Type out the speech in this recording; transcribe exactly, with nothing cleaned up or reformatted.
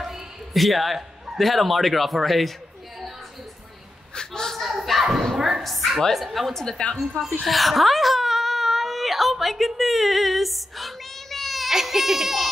Yeah, they had a Mardi Gras parade. Yeah, no, I was here this morning. I went to Fountain Works. What? I went to the Fountain Coffee Shop. Hi, hi! Oh my goodness!